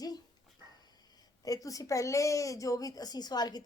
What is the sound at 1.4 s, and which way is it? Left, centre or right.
Speech, left.